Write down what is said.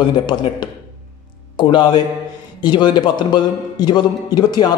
18. കൂടാതെ 20-ന്റെ 19, 20, 26.